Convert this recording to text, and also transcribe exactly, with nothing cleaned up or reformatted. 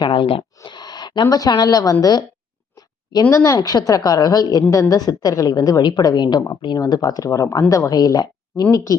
சேனலுங்க. நம்ம சேனலில் வந்து எந்தெந்த நட்சத்திரக்காரர்கள் எந்தெந்த சித்தர்களை வந்து வழிபட வேண்டும் அப்படின்னு வந்து பார்த்துட்டு வரோம். அந்த வகையில் இன்னைக்கு.